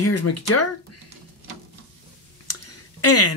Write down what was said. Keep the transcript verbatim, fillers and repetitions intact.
Here's my guitar. And